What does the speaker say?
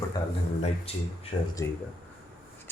ഇഷ്ടപ്പെട്ടാൽ നിങ്ങൾ ലൈക്ക് ചെയ്യുക, ഷെയർ ചെയ്യുക.